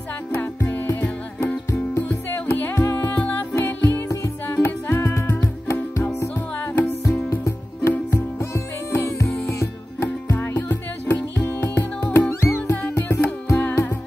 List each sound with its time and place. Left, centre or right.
0.3 s music: left
5.4 s music: left
6.0 s music: left
7.2 s music: left
10.4 s music: left
12.3 s music: left